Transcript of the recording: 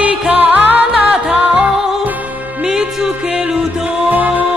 かあなたを見つけると。